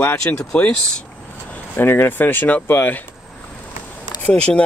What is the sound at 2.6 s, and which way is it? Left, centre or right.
Speech, left.